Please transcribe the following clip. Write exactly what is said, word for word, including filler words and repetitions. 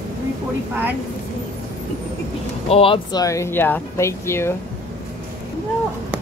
three forty-five. Oh, I'm sorry. Yeah, thank you. No.